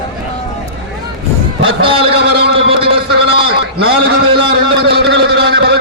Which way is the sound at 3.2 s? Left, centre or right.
Right.